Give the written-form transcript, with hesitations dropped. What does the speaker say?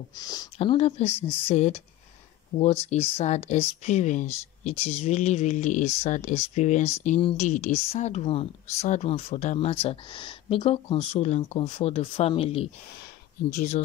Another person said, what a sad experience. It is really, really a sad experience indeed. A sad one for that matter. May God console and comfort the family in Jesus'